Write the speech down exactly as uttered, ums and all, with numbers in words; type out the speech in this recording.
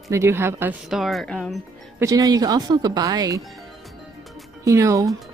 They do have a star, um, but you know, you can also buy, you know,